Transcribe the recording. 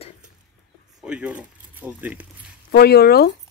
€4 all day. €4?